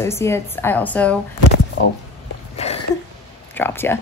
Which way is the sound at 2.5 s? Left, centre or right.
Centre.